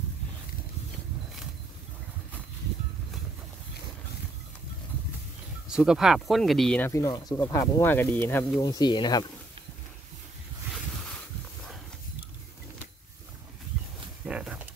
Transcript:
สุขภาพคนก็ดีนะพี่น้อง สุขภาพงัวก็ดีนะครับ อยู่จั่งซี้นะครับ